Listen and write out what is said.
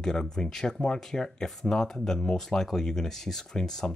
Get a green check mark here. If not, then most likely you're going to see screen something.